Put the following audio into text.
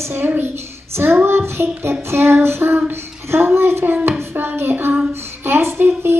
Surrey. So I picked up telephone. I called my friend the frog at home. I asked if he